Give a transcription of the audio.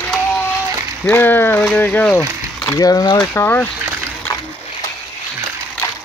Yeah, look at it go. You got another car?